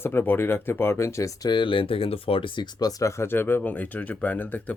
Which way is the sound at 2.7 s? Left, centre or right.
Left.